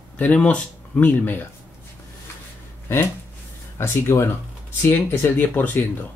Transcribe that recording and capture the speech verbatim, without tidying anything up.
Tenemos mil megas. ¿Eh? Así que bueno, cien es el diez por ciento.